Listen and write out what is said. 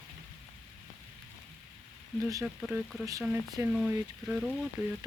Дуже прикро, що не цінують природу. І